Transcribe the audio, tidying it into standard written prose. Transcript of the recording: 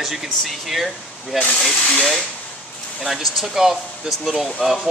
As you can see here, we have an HBA, and I just took off this little